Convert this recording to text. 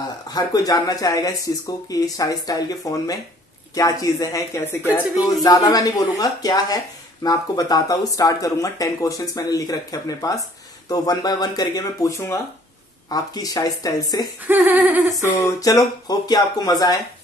हर कोई जानना चाहेगा इस चीज को कि शाही स्टाइल के फोन में क्या चीजें हैं, कैसे क्या है। तो ज्यादा मैं नहीं बोलूंगा क्या है, मैं आपको बताता हूँ। स्टार्ट करूंगा, 10 क्वेश्चंस मैंने लिख रखे अपने पास, तो one by one करके मैं पूछूंगा आपकी शाही स्टाइल से। सो चलो, होप कि आपको मजा आए।